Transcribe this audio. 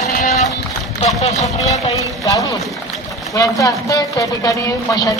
Doctor सुप्रियाताई Gavit यांच्या हस्ते त्या ठिकाणी मशाली.